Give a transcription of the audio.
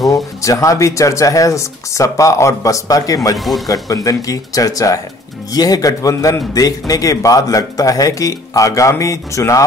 हो, जहां भी चर्चा है सपा और बसपा के मजबूत गठबंधन की चर्चा है। यह गठबंधन देखने के बाद लगता है कि आगामी चुनाव।